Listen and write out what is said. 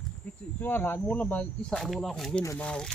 Chu a lhan mo la ma, isa mo la khu vin ma.